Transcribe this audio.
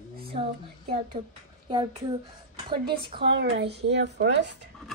So you have to put this car right here first.